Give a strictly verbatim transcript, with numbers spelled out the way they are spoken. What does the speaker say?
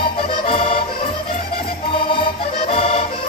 (no speech)